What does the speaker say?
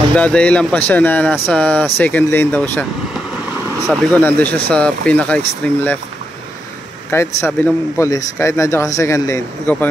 Magdadahilan pa siya na nasa second lane daw siya. Sabi ko, nandun siya sa pinaka-extreme left. Kahit sabi ng police, kahit nandiyan ka sa second lane, ikaw pa rin.